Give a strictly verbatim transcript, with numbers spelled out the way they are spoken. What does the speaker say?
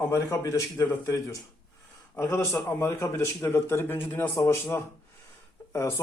Amerika Birleşik Devletleri diyor. Arkadaşlar, Amerika Birleşik Devletleri Birinci Dünya Savaşı'na e, son